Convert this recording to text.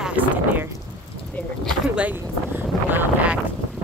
In their leggings a while back.